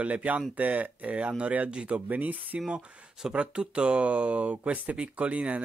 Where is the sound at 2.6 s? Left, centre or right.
Right.